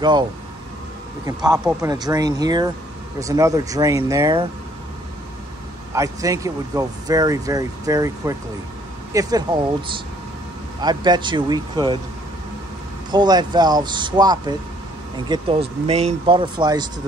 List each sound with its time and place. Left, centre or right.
1.2 s speech: centre
5.9 s speech: centre
13.1 s speech: centre